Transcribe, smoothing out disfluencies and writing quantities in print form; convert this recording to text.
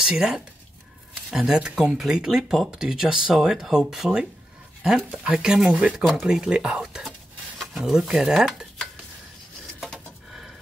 See that? And that completely popped. You just saw it, hopefully. And I can move it completely out. And look at that.